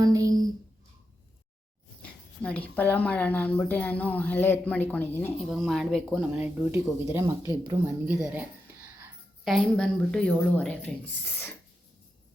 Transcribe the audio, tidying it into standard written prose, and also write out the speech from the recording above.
Morning. ನೋಡಿ, ಪಲಾವ್ ಮಾಡೋಣ ಅಂದ್ಬಿಟ್ಟು ನಾನು ಎಲ್ಲ ಎತ್ತು ಮಾಡಿಕೊಂಡಿದ್ದೀನಿ. ಇವಾಗ ಮಾಡಬೇಕು. ನಮ್ಮನೆ ಡ್ಯೂಟಿಗೆ ಹೋಗಿದ್ದಾರೆ, ಮಕ್ಕಳಿಬ್ಬರು ಮಲಗಿದ್ದಾರೆ. ಟೈಮ್ ಬಂದ್ಬಿಟ್ಟು 7:30 ಫ್ರೆಂಡ್ಸ್.